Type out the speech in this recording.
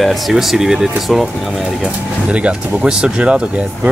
Questi li vedete solo in America. E raga, tipo questo gelato che è.